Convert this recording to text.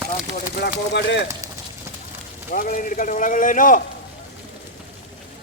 ಆರಾಮ್ ತಗೊಳ್ರಿ, ಬೀಳಕ್ ಹೋಗ್ಬೇಡ್ರಿ. ಒಳಗಡೆ ಹಿಡ್ಕೊಳ್ರಿ, ಒಳಗಡೆನು.